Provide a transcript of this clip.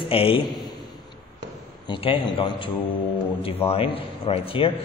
A. Okay, I'm going to divide right here.